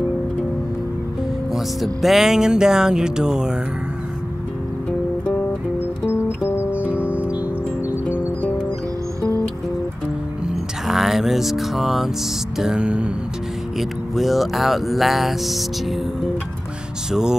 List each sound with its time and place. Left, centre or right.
1.5 s music: centre
6.0 s music: left
6.7 s music: centre
10.5 s music: centre
13.7 s speech: centre
17.1 s music: centre